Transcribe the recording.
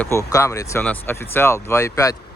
Таку Camry, це у нас офіціал 2.5.